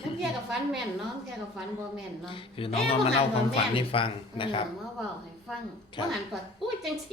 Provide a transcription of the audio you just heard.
ลางเที่ยก็ฝันแม่นเนาะลางเที่ยก็ฝันบ่แม่นเนาะ คือน้องก็มาเล่าความฝันให้ฟังนะครับ เออมาเว้าให้ฟัง ครับ ว่าหันก็อู้จัง